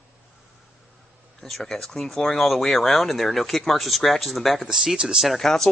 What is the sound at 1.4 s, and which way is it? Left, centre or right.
Speech, centre.